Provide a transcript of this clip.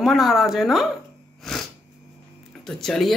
नाराज है ना। तो चलिए।